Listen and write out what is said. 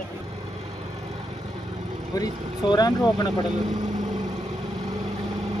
और छोरा ने रोकना पड़ेगा।